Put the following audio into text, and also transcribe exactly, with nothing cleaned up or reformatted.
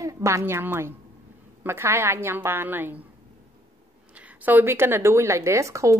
បានញ៉ាំហើយមួយខែអាចញ៉ាំបានហើយ So we gonna do it like this. Cover.